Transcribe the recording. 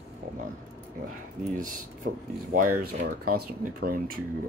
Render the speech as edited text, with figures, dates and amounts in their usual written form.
Hold on. These wires are constantly prone to